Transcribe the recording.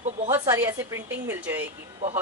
आपको बहुत सारी ऐसी प्रिंटिंग मिल जाएगी। बहुत।